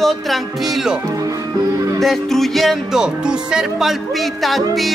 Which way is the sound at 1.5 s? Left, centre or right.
Right.